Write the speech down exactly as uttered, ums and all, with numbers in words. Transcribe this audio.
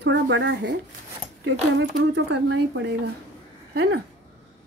थोड़ा बड़ा है क्योंकि हमें प्रूव तो करना ही पड़ेगा, है ना।